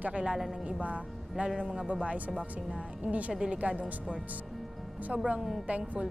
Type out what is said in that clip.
Kakilala ng iba, lalo ng mga babae sa boxing na hindi siya delikadong sports. Sobrang thankful.